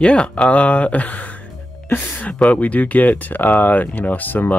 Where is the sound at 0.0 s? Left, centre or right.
Centre.